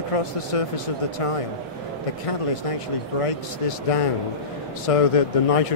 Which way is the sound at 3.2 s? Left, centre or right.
Left.